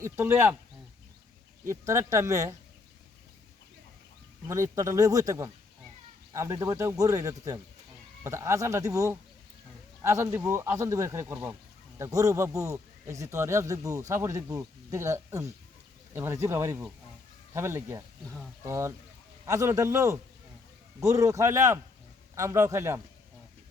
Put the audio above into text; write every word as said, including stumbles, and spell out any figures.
ইফতার লইয়াম, ইফতারের টাইমে মানে ইফতারটা লয়ে বই থাকবাম, আমরা এটা বই থাকবো, গরু এটা তো আজানটা দিব, আজান দিব, আজান দিব, এখানে করবাম। তা গরু বাবু এই যে তোর রেজ দেখবো, সাপড় দেখবো, দেখলে এবারে জিবরা মারিব খাবার লাগিয়া। তখন আজান দিল, গরুরও খাইলাম, আমরাও খাইলাম।